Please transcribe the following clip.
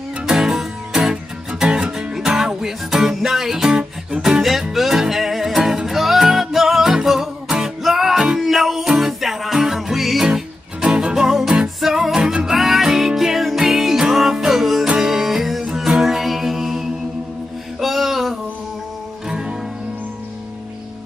And I wish tonight would never end. Oh no, Lord knows that I'm weak. Won't somebody give me your for this rain? Oh.